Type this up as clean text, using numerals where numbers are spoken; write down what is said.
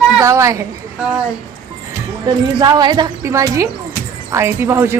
जाव आहे. तर ही जाव आहे धाकटी माझी आणि ती भाऊजी.